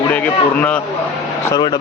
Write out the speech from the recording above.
एवढी आहे की पूर्ण सर्व डबे.